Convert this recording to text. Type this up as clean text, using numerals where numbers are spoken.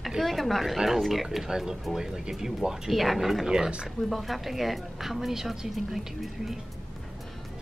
I feel like I'm not really that scared. If I look away, like if you watch it go in, yes. Look. We both have to get, how many shots do you think, like 2 or 3?